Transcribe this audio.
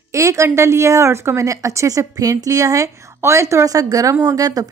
एक अंडा लिया है और उसको मैंने अच्छे से फेंट लिया है। ऑयल थोड़ा सा गर्म हो गया तो।